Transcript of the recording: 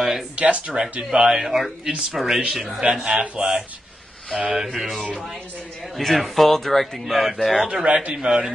Guest directed by our inspiration, Ben Affleck, who... He's in full directing mode there. Full directing mode.